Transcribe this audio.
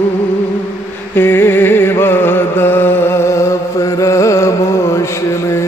اے وہدا فراموش نہ۔